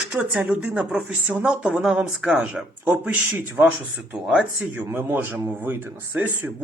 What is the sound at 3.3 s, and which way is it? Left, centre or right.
Speech, right.